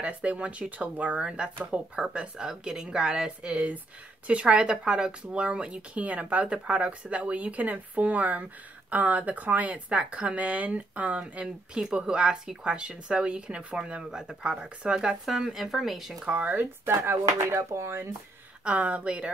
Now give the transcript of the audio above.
They want you to learn. That's the whole purpose of getting Gratis, is to try out the products, learn what you can about the products, so that way you can inform the clients that come in and people who ask you questions, so that way you can inform them about the products. So I got some information cards that I will read up on later.